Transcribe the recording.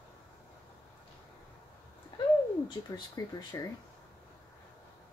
Oh, Jeepers Creepers Sherry.